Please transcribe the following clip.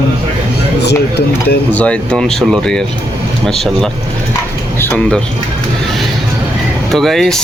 জৈতুন তেল। জয়তুন 16 রিয়াল, মাশাআল্লাহ সুন্দর। তো গাইস।